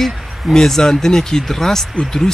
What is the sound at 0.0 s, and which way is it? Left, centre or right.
Speech, centre.